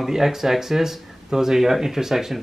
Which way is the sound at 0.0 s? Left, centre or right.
Centre.